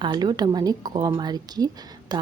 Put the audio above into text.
আলোটা মানে কম আর কি।